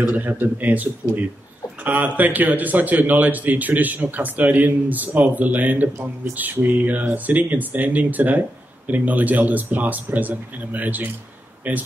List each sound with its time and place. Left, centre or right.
0.0 s speech: right